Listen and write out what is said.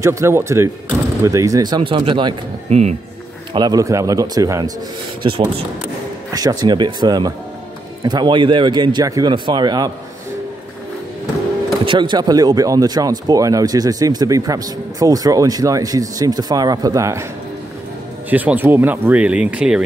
Job to know what to do with these, and it's sometimes they're like, I'll have a look at that when I've got two hands. Just wants shutting a bit firmer. In fact, while you're there again, Jack, you're going to fire it up. I choked up a little bit on the transport, I noticed. It seems to be perhaps full throttle, and she seems to fire up at that. She just wants warming up really and clearing.